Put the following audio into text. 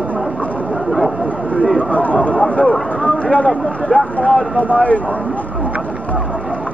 So, hier noch Bergparade nochmal.